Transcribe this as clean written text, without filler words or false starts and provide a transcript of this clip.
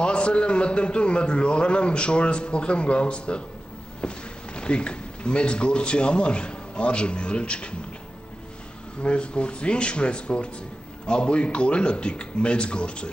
Հասել եմ, մտնեմ տուն, մտ լողանամ, շորերս փոխեմ, գամ ստեղ։ Տիկ, մեծ գործի համար արժե մի օր էլ չքնել։ Մեծ գործի, ինչ մեծ գործի։ Աբոյի կորելը, տիկ, մեծ գործ էր։